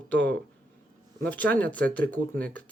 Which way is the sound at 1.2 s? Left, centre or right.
Centre.